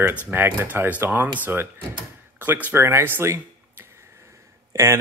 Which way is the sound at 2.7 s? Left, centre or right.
Right.